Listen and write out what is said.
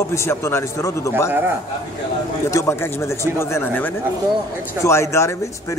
Από τον αριστερό του τον μπακ, γιατί ο Μπακάκης με δεξί πόδι δεν ανέβαινε. Και ο Αϊντάρεβιτς.